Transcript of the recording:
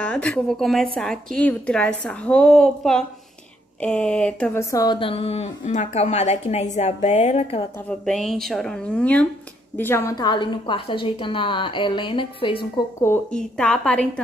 Eu vou começar aqui, vou tirar essa roupa. Tava só dando uma acalmada aqui na Isabela, que ela tava bem choroninha. Djalma tá ali no quarto ajeitando a Helena, que fez um cocô e tá aparentando.